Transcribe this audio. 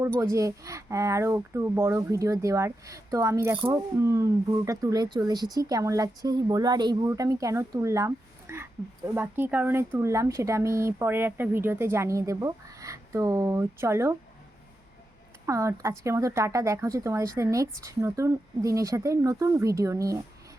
করবো যে আরও একটু বড় ভিডিও দেওয়ার। তো আমি দেখো ভুরুটা তুলে চলে এসেছি, কেমন লাগছে বলো। আর এই ভুরুটা আমি কেন তুললাম বা কী কারণে তুললাম সেটা আমি পরের একটা ভিডিওতে জানিয়ে দেবো। তো চলো আজকের মতো টাটা, দেখা হচ্ছে তোমাদের সাথে নেক্সট নতুন দিনের সাথে নতুন ভিডিও নিয়ে।